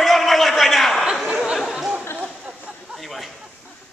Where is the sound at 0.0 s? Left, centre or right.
Centre.